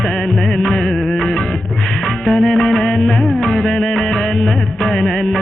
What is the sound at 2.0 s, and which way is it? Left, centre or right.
Music, centre.